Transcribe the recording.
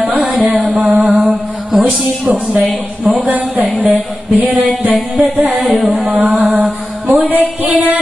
മാനമാ മുഷിക്കുങ്കൾ മുഖം കണ്ട് വിറത്തണ്ട് തരുമാ മുടക്കിന.